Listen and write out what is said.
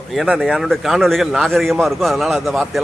ஏன்னா என்னுடைய காணொலிகள் நாகரிகமாக இருக்கும், அதனால அந்த வார்த்தையெல்லாம்.